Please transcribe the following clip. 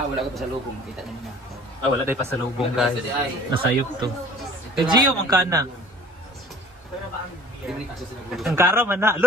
Wala ko pasalubong, kita naman na. Ah, wala tayo pasalubong, guys. Nasayop to. Eh, Gio, man kana. Ang kara man na.